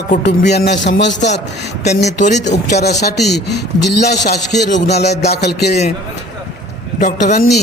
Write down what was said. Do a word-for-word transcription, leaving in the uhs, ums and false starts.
कुटुंबियांना समजतात त्यांनी त्वरित उपचारासाठी जिल्हा शासकीय रुग्णालयात दाखल केले. डॉक्टरांनी.